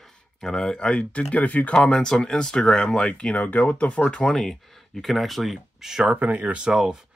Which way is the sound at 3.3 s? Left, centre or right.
Left.